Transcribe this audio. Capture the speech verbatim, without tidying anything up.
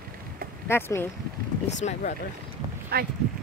That's me. This is my brother. Hi.